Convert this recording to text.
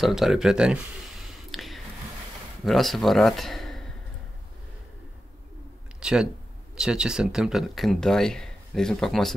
Salutare, prieteni! Vreau să vă arăt ceea ce se întâmplă când dai, de exemplu acum sunt.